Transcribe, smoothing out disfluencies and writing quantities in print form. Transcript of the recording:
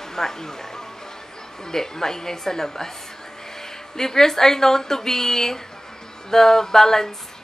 Maingay. Hindi, maingay sa labas. Libras are known to be the balanced.